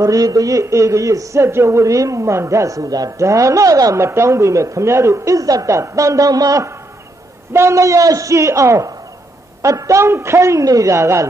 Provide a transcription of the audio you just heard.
ရေတရေဧကရေစัจ ဝရေမန္တဆိုတာ ဒါနကမတောင်းပေမဲ့ ခမည်းတော်အစ္ဆတတန်တော်မှာ တန်တရားရှိအောင်အတောင်းခိုင်းနေတာက။